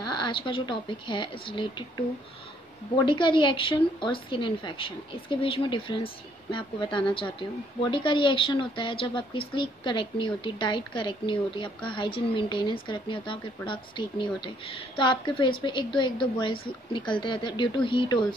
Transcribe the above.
आज का जो टॉपिक है is related to body का रिएक्शन और स्किन इन्फेक्शन। इसके बीच में डिफरेंस मैं आपको बताना चाहती हूँ। बॉडी का रिएक्शन होता है जब आपकी स्लीप करेक्ट नहीं होती, डाइट करेक्ट नहीं होती, आपका hygiene maintenance correct नहीं होता, आपके प्रोडक्ट्स ठीक नहीं होते, तो आपके फेस पे एक दो बॉयल्स निकलते रहते हैं due to heat also.